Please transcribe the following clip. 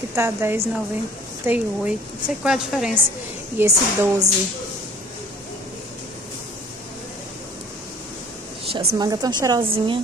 Que tá 10,98. Não sei qual é a diferença. E esse 12. As mangas tão cheirosinhas.